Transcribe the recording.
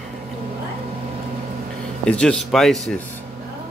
It's just spices.